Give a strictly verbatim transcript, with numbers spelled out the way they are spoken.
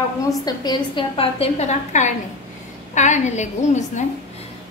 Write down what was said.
Alguns temperos que é para temperar carne. Carne, legumes, né?